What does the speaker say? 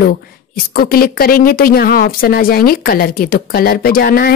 इसको क्लिक करेंगे तो यहाँ ऑप्शन आ जाएंगे कलर के, तो कलर पे जाना है।